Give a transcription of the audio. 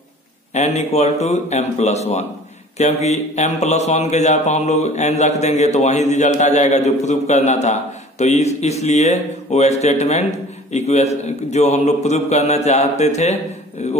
n equal to m plus 1, क्योंकि m plus 1 के जगह पर हम लोग n रख देंगे तो वही रिजल्ट आ जाएगा जो प्रूव करना था। तो इसलिए वो स्टेटमेंट जो हम लोग प्रूव करना चाहते थे।